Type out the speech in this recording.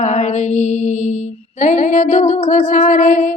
काळी. दैन्य दुःख सारे.